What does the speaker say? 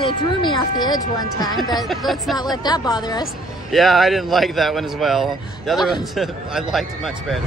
They threw me off the edge one time, but let's not let that bother us. Yeah, I didn't like that one as well. The other ones I liked much better.